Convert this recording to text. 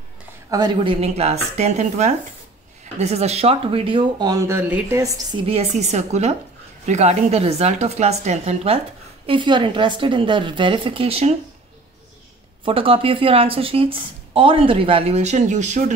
A very good evening, class 10th and 12th. This is a short video on the latest CBSE circular regarding the result of class 10th and 12th. If you are interested in the verification, photocopy of your answer sheets, or in the revaluation, you should